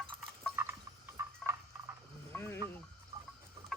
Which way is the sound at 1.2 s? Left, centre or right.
Centre.